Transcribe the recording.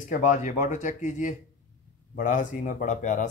इसके बाद ये बॉर्डर चेक कीजिए, बड़ा हसीन और बड़ा प्यारा।